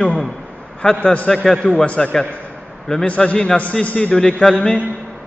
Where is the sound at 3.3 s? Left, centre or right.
Centre.